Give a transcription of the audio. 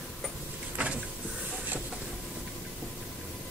(no speech)